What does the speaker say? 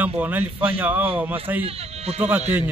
Jambo wanalifanya hao Wamasai kutoka Kenya.